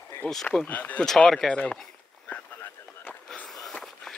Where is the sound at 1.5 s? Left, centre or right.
Left.